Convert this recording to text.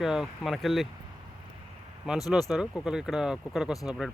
మనకెళ్ళి మనుషులు వస్తారు. కుక్కలు ఇక్కడ కుక్కల కోసం సపరేట్.